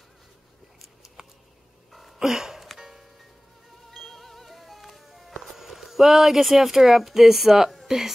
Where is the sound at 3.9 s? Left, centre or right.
Centre.